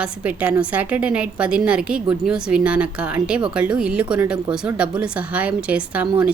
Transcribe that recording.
రాసి పెట్టాను. Saturday night 10:30కి good news విన్నానక్క. అంటే ఒకళ్ళు ఇల్లు కొనడం కోసం డబ్బులు సహాయం చేస్తాము అని.